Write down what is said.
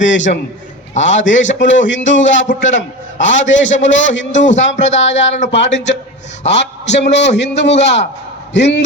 దేశం. ఆ దేశములో హిందువుగా పుట్టడం, ఆ దేశములో హిందూ సాంప్రదాయాలను పాటించడం, ఆ దేశంలో హిందువుగా హిందూ.